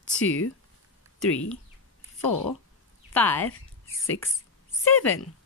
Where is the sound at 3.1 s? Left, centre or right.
Centre.